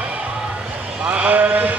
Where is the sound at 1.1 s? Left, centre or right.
Right.